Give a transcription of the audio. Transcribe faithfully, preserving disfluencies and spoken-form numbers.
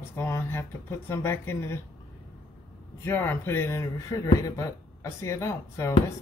Was going to have to put some back in the jar and put it in the refrigerator, but I see I don't. So let's.